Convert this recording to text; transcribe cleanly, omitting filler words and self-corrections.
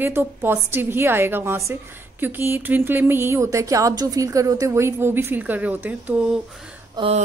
तो पॉजिटिव ही आएगा वहाँ से, क्योंकि ट्विन फ्लेम में यही होता है कि आप जो फील कर रहे होते हैं वही वो भी फील कर रहे होते हैं। तो।